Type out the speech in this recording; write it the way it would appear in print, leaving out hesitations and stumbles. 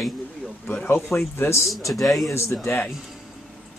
But hopefully this today is the day.